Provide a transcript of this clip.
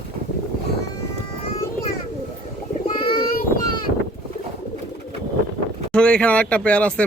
এখানে আরেকটা পেয়ার আছে।